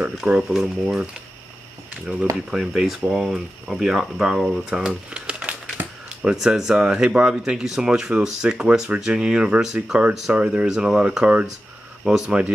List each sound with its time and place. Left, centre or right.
0.2 s speech: centre
2.3 s speech: centre
4.6 s typewriter: centre
6.2 s speech: centre
12.0 s speech: centre